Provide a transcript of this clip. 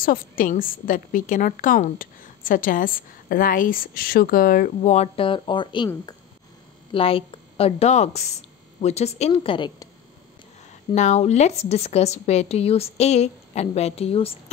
Of things that we cannot count, such as rice, sugar, water or ink, like a dog's, which is incorrect. Now let's discuss where to use a and where to use.